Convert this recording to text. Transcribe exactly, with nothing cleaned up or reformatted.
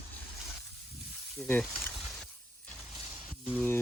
Yeah.